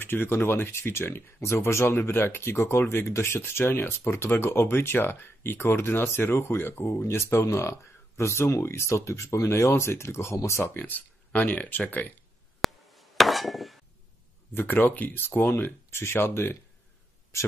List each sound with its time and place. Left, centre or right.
0.0 s speech: left
1.4 s speech: left
10.7 s speech: left
12.6 s hammer: centre
14.5 s speech: left